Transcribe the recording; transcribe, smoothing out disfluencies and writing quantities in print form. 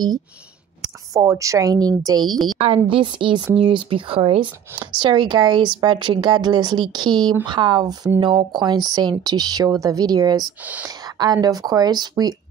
For training day. And this is news because, sorry guys, but regardlessly, Kim have no consent to show the videos. And of course, we